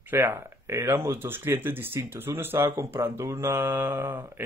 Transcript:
O sea, éramos dos clientes distintos. Uno estaba comprando una